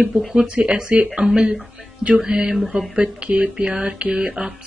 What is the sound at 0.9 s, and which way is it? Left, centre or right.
Speech, right.